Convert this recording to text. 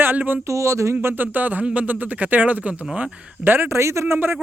ಅಲ್ಲಿ ಬಂತು, ಅದು ಹಿಂಗೆ ಬಂತಂತ, ಅದು ಹಂಗೆ ಬಂತಂತ ಕತೆ ಹೇಳೋದಕ್ಕಂತನೂ ಡೈರೆಕ್ಟ್ ರೈತರ ನಂಬರೇ.